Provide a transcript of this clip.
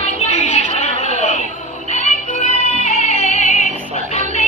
Easiest driver in the world.